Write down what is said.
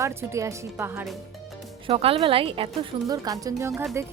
ছুটে আসি পাহাড়ে। সকালবেলায় এত সুন্দর কাঞ্চনজঙ্ঘা দেখে।